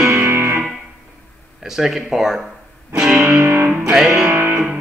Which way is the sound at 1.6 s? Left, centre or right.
Centre.